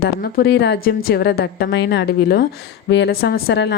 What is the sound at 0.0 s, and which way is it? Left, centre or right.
A woman's voice, left.